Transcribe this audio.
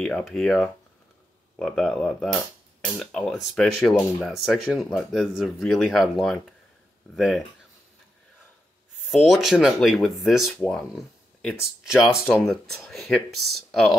Up here, like that, like that. And especially along that section, like there's a really hard line there. Fortunately with this one, it's just on the tips,